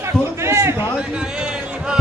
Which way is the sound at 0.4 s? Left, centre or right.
Right.